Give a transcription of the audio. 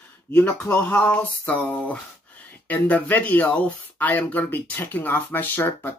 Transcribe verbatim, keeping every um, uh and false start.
Uniqlo haul. So in the video, I am gonna be taking off my shirt, but